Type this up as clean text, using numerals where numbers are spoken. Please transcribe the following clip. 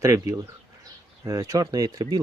Три білих. Чорний і три білих.